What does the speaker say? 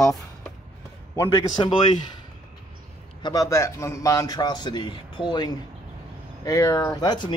Off. One big assembly. How about that monstrosity? Pulling air. That's an